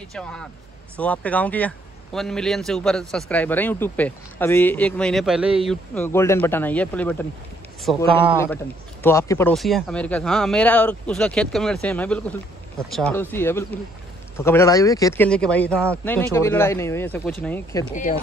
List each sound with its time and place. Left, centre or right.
0.1 s a man's voice: centre
17.9 s speech: left